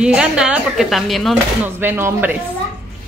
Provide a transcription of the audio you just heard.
Digan nada porque también nos ven hombres.